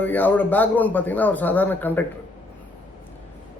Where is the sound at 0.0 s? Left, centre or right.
Centre.